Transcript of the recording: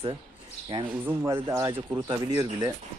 Yani uzun vadede ağacı kurutabiliyor bile.